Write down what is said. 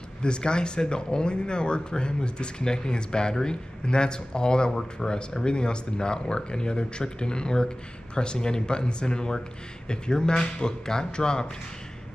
This guy said the only thing that worked for him was disconnecting his battery, and that's all that worked for us. Everything else did not work. Any other trick didn't work. Pressing any buttons didn't work. If your MacBook got dropped,